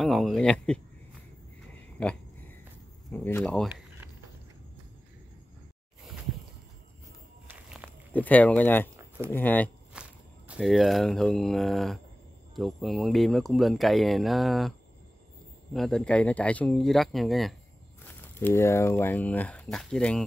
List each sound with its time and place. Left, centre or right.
0.0 s speech: centre
2.0 s a sound: centre
3.1 s speech: centre
7.4 s walk: centre
8.1 s speech: centre
8.9 s a sound: centre
9.3 s speech: centre
9.9 s walk: centre
10.5 s speech: centre
15.7 s speech: centre